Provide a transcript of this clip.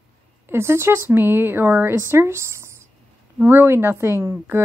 Is it just me, or is there really nothing good?